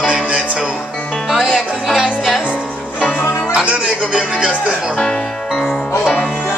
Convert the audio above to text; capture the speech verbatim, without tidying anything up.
Name that tune. Oh yeah, can you guys guess? I know they ain't gonna be able to guess this one.